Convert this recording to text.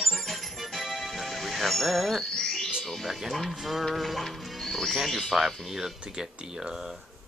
Now that we have that, let's go back in for... But we can't do 5. We need to get the